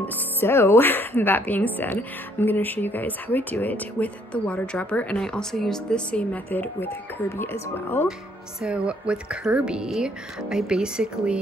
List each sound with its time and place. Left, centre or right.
0.0 s speech: left; by 6.4 s centre
6.5 s speech: left
7.2 s speech: left
8.5 s a woman's voice: centre